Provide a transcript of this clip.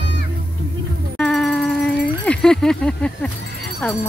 Hi. Ang